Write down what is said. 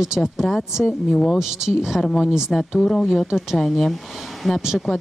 Życia w pracy, miłości, harmonii z naturą i otoczeniem, np.